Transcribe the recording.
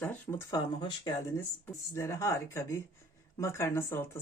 Mutfağıma hoş geldiniz. Bu sizlere harika bir makarna salatası.